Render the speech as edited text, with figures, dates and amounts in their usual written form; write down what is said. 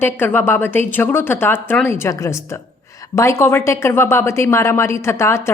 કરવા બાબતે ઝઘડો થતા ત્રણ ઇજાગ્રસ્ત. બાઇક ઓવરટેક કરવા બાબતે મારામારી થતા.